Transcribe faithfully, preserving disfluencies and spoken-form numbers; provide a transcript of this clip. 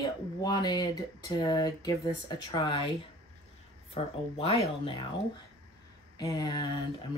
I wanted to give this a try for a while now, and I'm